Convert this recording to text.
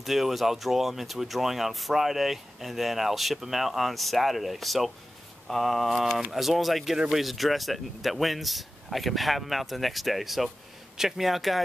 Do is I'll draw them into a drawing on Friday, and then I'll ship them out on Saturday. So as long as I get everybody's address that wins, I can have them out the next day. So check me out, guys.